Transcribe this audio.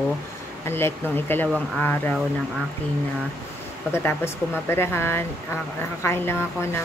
Unlike nung ikalawang araw ng aking pagkatapos ko maoperahan, nakakain lang ako ng